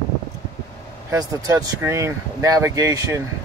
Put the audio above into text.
Has the touchscreen navigation.